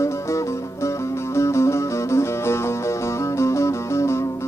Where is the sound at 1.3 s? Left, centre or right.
Left.